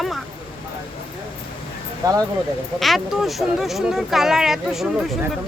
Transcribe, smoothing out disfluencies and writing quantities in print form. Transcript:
কালারগুলো দেখেন কত এত সুন্দর সুন্দর কালার, এত সুন্দর সুন্দর।